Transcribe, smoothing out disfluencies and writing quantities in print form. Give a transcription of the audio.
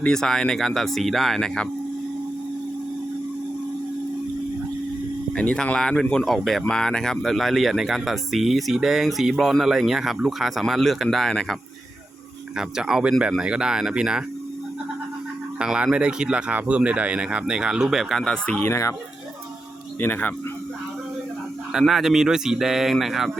ดีไซน์ในการตัดสีได้นะครับ อันนี้ทางร้านเป็นคนออกแบบมานะครับรายละเอียดในการตัดสีสีแดงสีบลอนด์อะไรอย่างเงี้ยครับลูกค้าสามารถเลือกกันได้นะครับ จะเอาเป็นแบบไหนก็ได้นะพี่นะ ทางร้านไม่ได้คิดราคาเพิ่มใดๆนะครับ ในการรูปแบบการตัดสีนะครับ นี่นะครับ ด้านหน้าจะมีด้วยสีแดงนะครับ